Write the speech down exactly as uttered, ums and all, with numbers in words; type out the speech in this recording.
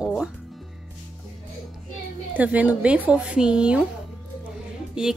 Ó. Tá vendo? Bem fofinho. E